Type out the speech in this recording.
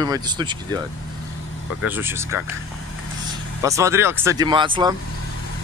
Будем эти штучки делать. Покажу сейчас как. Посмотрел, кстати, масло.